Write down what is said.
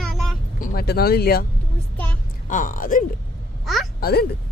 മറ്റന്നാളില്ല. ആ, അതുണ്ട്, അതുണ്ട്.